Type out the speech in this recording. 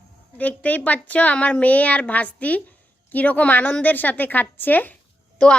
দেখতেই পাচ্ছ আমার মেয়ে আর ভাস্তি কীরকম আনন্দের সাথে খাচ্ছে। তো।